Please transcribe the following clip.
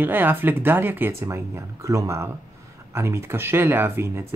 אף לגדליה כעצם העניין. כלומר, אני מתקשה להבין את זה.